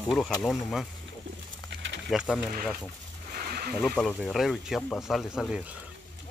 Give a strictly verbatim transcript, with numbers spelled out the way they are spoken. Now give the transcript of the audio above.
Puro jalón nomás. Ya está, mi amigazo. Salud para los de Guerrero y Chiapas. Sale, sale.